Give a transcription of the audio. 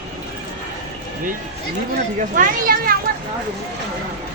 ঠিক আছে।